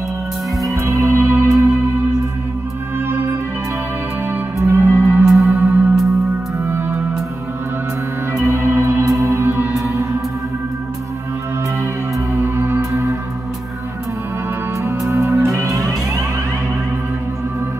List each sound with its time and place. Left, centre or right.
0.6 s music: right
3.1 s music: right
4.6 s music: right
4.8 s music: right
5.2 s music: centre
6.6 s music: right
8.4 s music: right
12.4 s music: right
14.8 s music: right